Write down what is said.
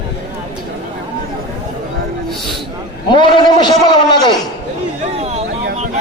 3 నిమిషములు ఉన్నది.